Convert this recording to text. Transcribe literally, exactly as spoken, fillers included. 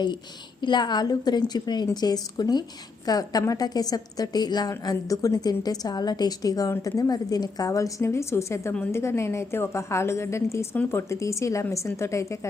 ఇలా ఆలు French fry చేసుకుని టమాటా కెచప్ తోటి ఇలా అద్దుకుని తింటే చాలా టేస్టీగా ఉంటుంది. మరి దీనికి కావాల్సినవి చూసేద్దాం. ముందుగా నేనైతే ఒక ఆలుగడ్డని తీసుకుని పొట్టు తీసి ఇలా మిషన్ తోటి అయితే.